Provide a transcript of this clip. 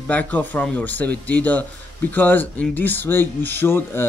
Backup from your saved data, because in this way you should